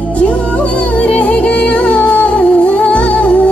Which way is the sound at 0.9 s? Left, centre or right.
Left.